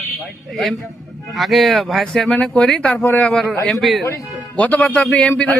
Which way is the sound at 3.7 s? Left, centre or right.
Centre.